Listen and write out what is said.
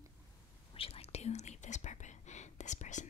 Would you like to leave this person?